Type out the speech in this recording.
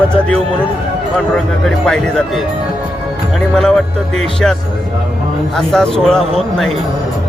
देव म्हणून पांडुरंगाकडे पाहिले जाते आणि मला वाटतं देशात असा सोहळा होत नाही.